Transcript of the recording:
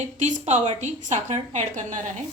तीच पाववाटी साखर ॲड करणार आहे.